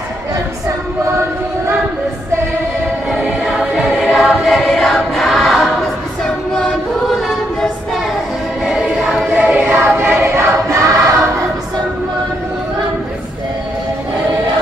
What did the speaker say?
There'll be someone who'll understand. Let it out, let it out, let it out now. Must be someone who'll understand. Let it out, let it out, let it out now. There'll be someone who'll understand. Let it out.